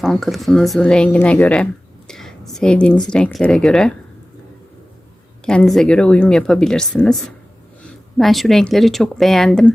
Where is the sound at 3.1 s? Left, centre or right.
Centre.